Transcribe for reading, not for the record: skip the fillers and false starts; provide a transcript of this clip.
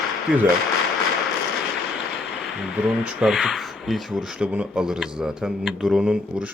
Güzel. Drone'u çıkartıp ilk vuruşta bunu alırız zaten. Drone'un vuruş